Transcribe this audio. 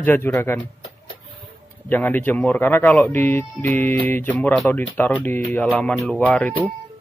Aja juragan, jangan dijemur, karena kalau dijemur atau ditaruh di halaman luar itu